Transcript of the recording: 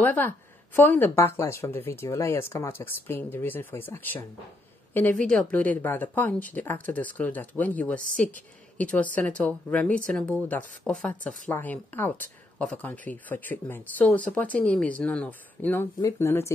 However, following the backlash from the video, Olaiya has come out to explain the reason for his action. In a video uploaded by The Punch, the actor disclosed that when he was sick, it was Senator Remi Tinubu that offered to fly him out of the country for treatment. So supporting him is none of, you know, make no.